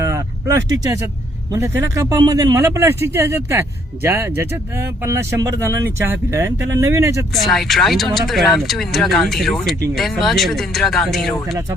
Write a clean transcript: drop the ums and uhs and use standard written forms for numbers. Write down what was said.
प्लास्टिकच्या ह्याच्यात. म्हणलं त्याला कपामध्ये आणि मला प्लास्टिकच्या ह्याच्यात काय? ज्याच्यात 50-100 जणांनी चहा पिलाय आणि त्याला नवीन ह्याच्यात काय? Slide right onto म्हणजे मला कळालं. the ramp to Indira Gandhi म्हणजे ही सगळी setting आहे, Road, then merge with sub gel आहे. Indira Gandhi Road. तर त्याला.